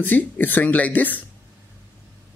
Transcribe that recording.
See, it's showing like this.